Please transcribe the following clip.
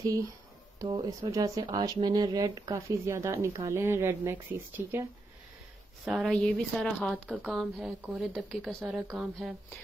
थी, तो इस वजह से आज मैंने रेड काफ़ी ज़्यादा निकाले हैं, रेड मैक्सीज, ठीक है। सारा ये भी सारा हाथ का काम है, कोहरे दबके का सारा काम है।